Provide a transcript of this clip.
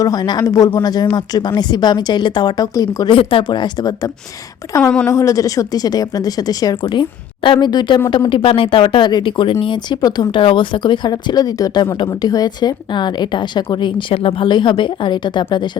হয় না। আমি বলবো না যে আমি মাত্রই বানাইছি বা আমি চাইলে তাওয়াটাও ক্লিন করে তারপরে আসতে পারতাম, বাট আমার মনে হলো যেটা সত্যি সেটাই আপনাদের সাথে শেয়ার করি। তা আমি দুইটা মোটামুটি বানাই তাওয়াটা রেডি করে নিয়েছি। প্রথমটার অবস্থা খুবই খারাপ ছিল, দ্বিতীয়টা মোটামুটি হয়েছে। আর এটা আশা করি ইনশাল্লাহ ভালোই হবে। আর এটাতে আপনাদের সাথে